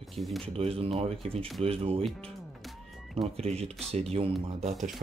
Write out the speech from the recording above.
Aqui 22 do 9, aqui 22 do 8. Não acredito que seria uma data de